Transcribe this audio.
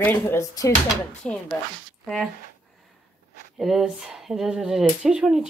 Great if it was 217, but yeah, it is what it is. 222.